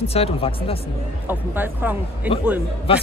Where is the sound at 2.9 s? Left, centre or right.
Left.